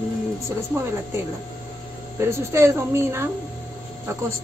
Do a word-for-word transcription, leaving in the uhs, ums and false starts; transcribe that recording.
Se les mueve la tela. Pero si ustedes dominan la costura,